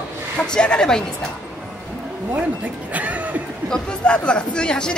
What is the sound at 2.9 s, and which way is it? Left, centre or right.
Speech, right.